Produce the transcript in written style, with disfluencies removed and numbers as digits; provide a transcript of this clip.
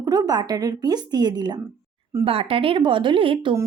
টুকরো বাটারের পিস দিয়ে দিলাম। বাটারের বদলে তোমরা